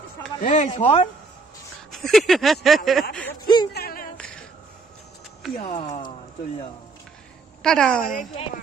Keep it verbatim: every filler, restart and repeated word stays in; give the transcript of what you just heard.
এই সর। ইয়া চল যাও। টাটা।